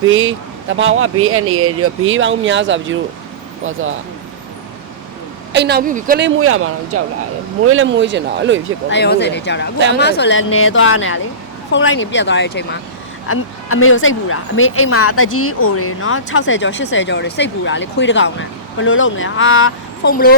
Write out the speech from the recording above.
ဘေးတဘာဝဘေးအနေရတွေဘေးပေါင်းများစွာပြီးတို့ဟိုဆိုအိမ်တော်ပြုတ်ပြီးကလေးမွေးရမှာတော့ကြောက်လာတယ်မွေးလဲမွေးချင်တော့အဲ့လိုဖြစ်ကုန် အယောစင်တွေကြောက်တာ။အခုအမဆိုလဲနဲသွားနေရလေဖုန်းလိုင်းတွေပြတ်သွားတဲ့အချိန်မှာအမေကိုစိတ်ပူတာ။အမေအိမ်မှာအသက်ကြီးအိုတွေနော်60ကျော်80ကျော်တွေစိတ်ပူတာလေခွေးတကောင်နဲ့ဘယ်လိုလုပ်မလဲဟာဖုန်းဘလို့။